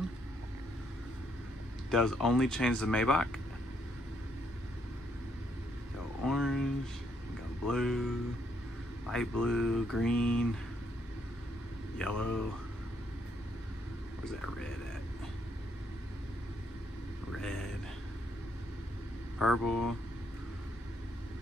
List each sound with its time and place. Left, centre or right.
1.9 s speech: centre
6.2 s a sound: centre
7.6 s speech: centre
9.1 s speech: centre
12.0 s speech: centre
17.4 s a sound: centre
19.3 s speech: centre
19.6 s speech: left